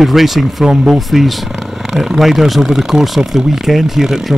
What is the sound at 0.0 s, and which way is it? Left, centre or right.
Speech, centre.